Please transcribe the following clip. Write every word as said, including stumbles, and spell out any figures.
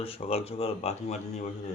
সকাল সকাল বাটি মাটি নিয়ে বসে।